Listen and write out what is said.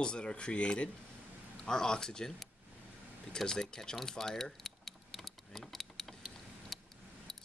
That are created are oxygen, because they catch on fire, right?